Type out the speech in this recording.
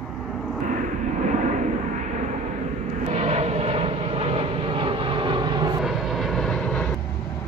(no speech)